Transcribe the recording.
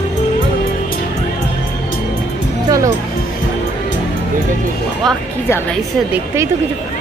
চলো। বাবা কি জ্বালাইছে, দেখতেই তো কিছু।